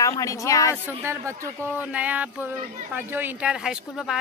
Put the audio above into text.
बहुत सुंदर बच्चों को नया जो inter high school में।